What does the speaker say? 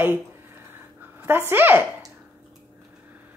That's it.